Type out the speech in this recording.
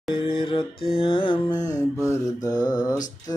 रतिया में बर्दाश्त।